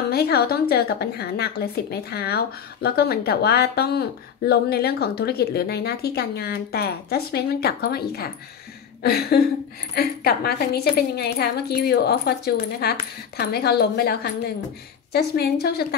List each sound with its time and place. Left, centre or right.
0.1 s a woman's voice: left